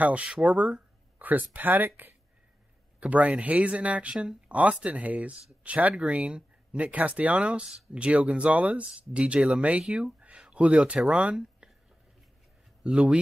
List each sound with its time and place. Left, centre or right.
0.0 s speech: right
0.3 s speech: centre
1.5 s speech: right
3.0 s speech: right
9.8 s speech: centre
10.5 s a sound: right
11.6 s whispering: centre
12.8 s speech: centre